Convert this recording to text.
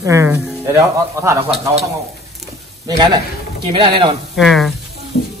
เออ เดี๋ยวเอาถาดออกก่อนเราต้องเอา ไม่งั้นน่ะกินไม่ได้แน่นอน เออ